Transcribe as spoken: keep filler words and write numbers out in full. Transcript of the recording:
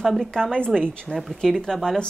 Fabricar mais leite, né? Porque ele trabalha.